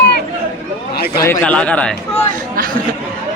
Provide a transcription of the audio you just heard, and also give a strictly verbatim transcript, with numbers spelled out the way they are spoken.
तो एक कलाकार आहे.